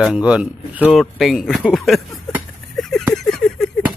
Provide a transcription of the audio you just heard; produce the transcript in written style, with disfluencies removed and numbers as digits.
Nggon syuting.